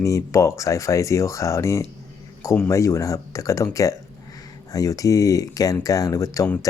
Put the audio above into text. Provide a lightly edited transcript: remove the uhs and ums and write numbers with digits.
มีปลอกสายไฟสีขาวๆนี้ คุมไว้อยู่นะครับ แต่ก็ต้องแกะ อยู่ที่แกนกลางหรือว่าตรงใจ